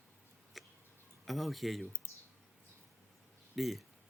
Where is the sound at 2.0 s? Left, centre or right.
Right.